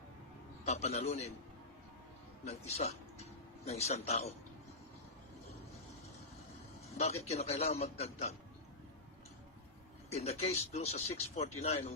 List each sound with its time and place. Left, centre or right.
0.6 s speech: left
2.5 s speech: left
6.9 s speech: left
10.1 s speech: left